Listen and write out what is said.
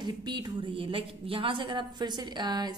Repeat हो रही है। लाइक यहाँ से अगर आप फिर से